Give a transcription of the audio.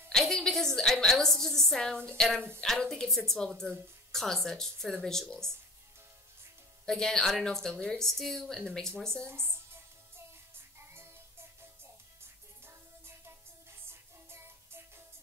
I think because I listen to the sound and I don't think it fits well with the concept for the visuals. Again, I don't know if the lyrics do and it makes more sense.